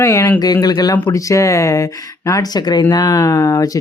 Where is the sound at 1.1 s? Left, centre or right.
Left.